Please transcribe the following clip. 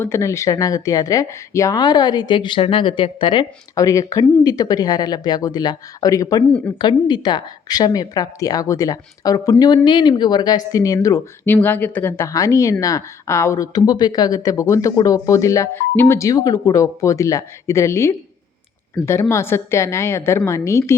ಭಗವಂತನಲ್ಲಿ ಶರಣಾಗತಿ ಆದರೆ ಯಾರು ಆ ರೀತಿಯಾಗಿ ಶರಣಾಗತಿ ಆಗ್ತಾರೆ ಅವರಿಗೆ ಖಂಡಿತ ಪರಿಹಾರ ಲಭ್ಯ ಆಗೋದಿಲ್ಲ, ಅವರಿಗೆ ಖಂಡಿತ ಕ್ಷಮೆ ಪ್ರಾಪ್ತಿ ಆಗೋದಿಲ್ಲ. ಅವರ ಪುಣ್ಯವನ್ನೇ ನಿಮಗೆ ವರ್ಗಾಯಿಸ್ತೀನಿ ಅಂದರೂ ನಿಮಗಾಗಿರ್ತಕ್ಕಂಥ ಹಾನಿಯನ್ನು ಅವರು ತುಂಬಬೇಕಾಗುತ್ತೆ. ಭಗವಂತ ಕೂಡ ಒಪ್ಪೋದಿಲ್ಲ, ನಿಮ್ಮ ಜೀವಗಳು ಕೂಡ ಒಪ್ಪೋದಿಲ್ಲ. ಇದರಲ್ಲಿ ಧರ್ಮ, ಸತ್ಯ, ನ್ಯಾಯ, ಧರ್ಮ, ನೀತಿ.